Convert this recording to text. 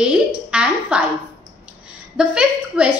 8 and 5. The fifth question.